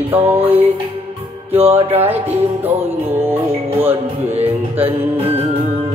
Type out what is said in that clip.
Tôi cho trái tim tôi ngủ quên chuyện tình.